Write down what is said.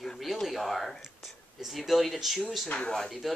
You really are is the ability to choose who you are, the ability.